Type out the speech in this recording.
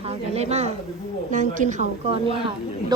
ค่ะก็เลยมา นั่งกินข้าวก่อนเนี่ยค่ะ